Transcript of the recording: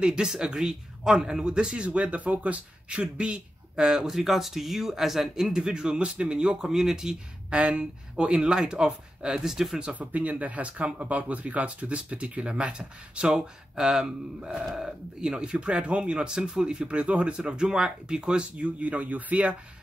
They disagree on. And this is where the focus should be with regards to you as an individual Muslim in your community, and or in light of this difference of opinion that has come about with regards to this particular matter. So, if you pray at home, you're not sinful. If you pray Dhuhr instead of Jumu'ah because you fear